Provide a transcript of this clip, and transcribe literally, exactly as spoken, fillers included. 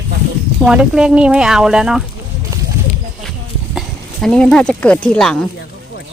หัวเล็กๆนี่ไม่เอาแล้วเนาะ อันนี้มันถ้าจะเกิดทีหลัง